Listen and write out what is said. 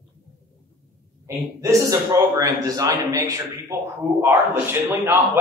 And this is a program designed to make sure people who are legitimately not